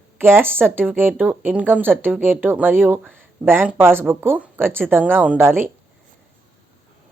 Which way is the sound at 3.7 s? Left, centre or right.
Right.